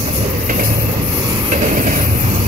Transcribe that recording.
(no speech)